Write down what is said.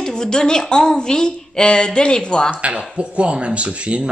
De vous donner envie de les voir. Alors, pourquoi on aime ce film?